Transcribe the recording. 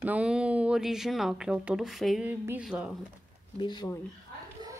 Não o original, que é o todo feio e bizarro. Bizonho.